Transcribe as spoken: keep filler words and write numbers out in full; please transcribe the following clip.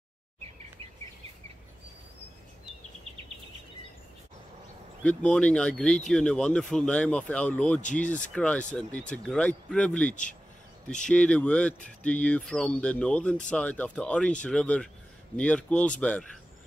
Good morning. I greet you in the wonderful name of our Lord Jesus Christ, and it's a great privilege to share the word to you from the northern side of the Orange River near Colesberg.